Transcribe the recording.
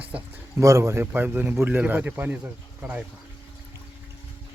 असतात. बरोबर, हे पाईप दोन्ही बुडलेलं आहे. ते पाण्याचा कडा आहे पहा.